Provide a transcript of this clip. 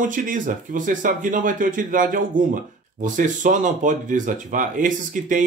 Utiliza, que você sabe que não vai ter utilidade alguma. Você só não pode desativar esses que têm.